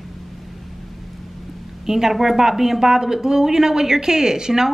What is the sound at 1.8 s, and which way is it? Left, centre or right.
Speech, centre.